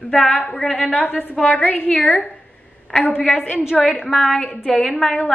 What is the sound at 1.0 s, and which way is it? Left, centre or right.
A woman's voice, left.